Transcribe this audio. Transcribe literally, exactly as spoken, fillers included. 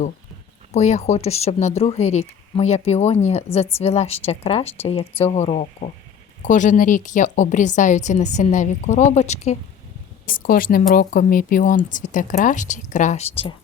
Бо я хочу, щоб на другий рік моя піонія зацвіла ще краще, як цього року. Кожен рік я обрізаю ці насінневі коробочки, і з кожним роком мій піон цвіте краще і краще.